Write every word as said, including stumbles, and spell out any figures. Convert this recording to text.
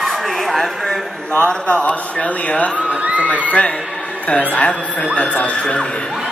Actually, I've heard a lot about Australia from my friend, because I have a friend that's Australian.